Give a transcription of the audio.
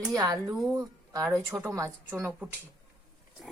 আলু আর ওই ছোট মাছ চুনোপুঁটি।